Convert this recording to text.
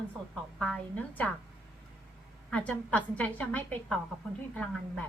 โสดต่อไป เนื่องจาก อาจจะตัดสินใจที่จะไม่ไปต่อกับคนที่มีพลังงานแบบ